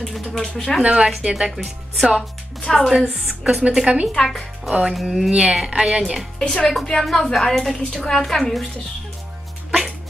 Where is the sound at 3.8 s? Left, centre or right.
Right.